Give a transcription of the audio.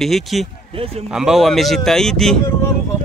Hiki ambao wamejitahidi.